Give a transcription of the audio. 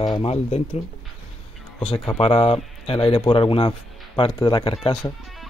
mal dentro o se escapara el aire por alguna parte de la carcasa.